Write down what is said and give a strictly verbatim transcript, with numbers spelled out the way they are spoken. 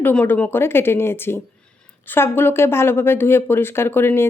ডুমো ডুমো করে কেটে নিয়েছি। সবগুলোকে ভালোভাবে ধুয়ে পরিষ্কার করে নিয়ে।